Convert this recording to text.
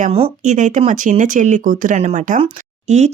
ఇదైతే మా చిన్న చెల్లి కూతురు అనమాట. ఈ.